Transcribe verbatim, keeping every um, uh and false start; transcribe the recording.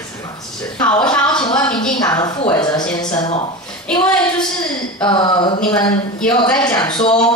是吗？谢谢。好，我想要请问民进党的傅伟哲先生哦，因为就是呃，你们也有在讲说。